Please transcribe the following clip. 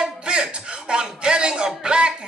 Bent on getting a black